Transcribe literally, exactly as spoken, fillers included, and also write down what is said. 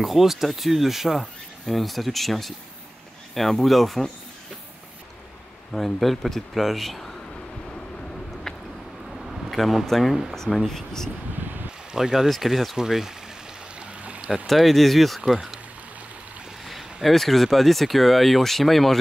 Une grosse statue de chat et une statue de chien aussi. Et un Bouddha au fond. Voilà une belle petite plage. Donc la montagne, c'est magnifique ici. Regardez ce qu'Alice a trouvé. La taille des huîtres, quoi. Et oui, ce que je vous ai pas dit, c'est qu'à Hiroshima, ils mangent